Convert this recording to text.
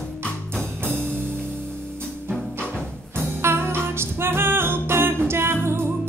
I watched the world burn down.